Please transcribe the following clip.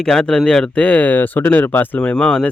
கிணத்துலேருந்து எடுத்து சொட்டு நீர் பாசனம் மூலிமா வந்து.